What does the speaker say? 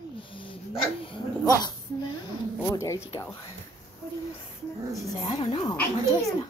Oh, there you go. What do you smell? She said, I don't know. What do I smell?